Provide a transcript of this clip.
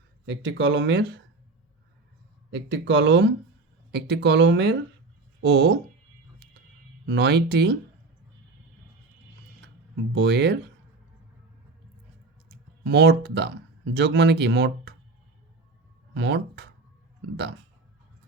একটি কলমের ও 9টি বইয়ের মোট দাম। যোগ মানে কি? মোট, মোট দাম।